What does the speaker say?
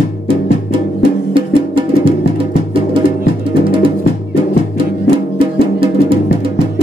(no speech)